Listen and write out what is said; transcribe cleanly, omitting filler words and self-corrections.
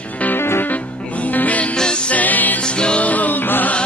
When the saints go.